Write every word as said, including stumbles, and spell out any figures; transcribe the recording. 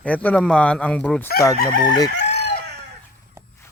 Ito naman ang broodstag na bulik.